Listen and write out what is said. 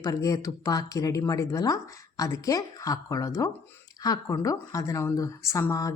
ಪೇಪರ್ಗೆ ತುಪ್ಪ ಹಾಕಿ ರೆಡಿ ಮಾಡಿದ್ವಲ್ಲ, ಅದಕ್ಕೆ ಹಾಕ್ಕೊಳ್ಳೋದು. ಹಾಕ್ಕೊಂಡು ಅದನ್ನು ಒಂದು ಸಮ.